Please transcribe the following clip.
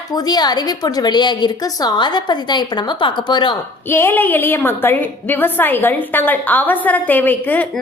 புதிய அறிவிப்பு ஒன்று வெளியாகி இருக்கு. ஸோ அதை பத்தி தான் இப்ப நம்ம பார்க்க போறோம். ஏழை எளிய மக்கள், விவசாயிகள் தங்கள் அவசர தேவைக்கு